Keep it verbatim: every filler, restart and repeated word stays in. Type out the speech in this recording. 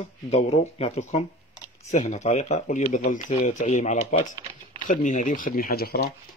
دوروا يعطيكم سهلة طريقه. au lieu بظل تعيي مع la pâte، خدمي هذه وخدمي حاجة أخرى.